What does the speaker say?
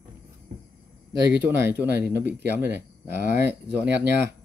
Đây cái chỗ này thì nó bị kém đây này. Đấy, rõ nét nha.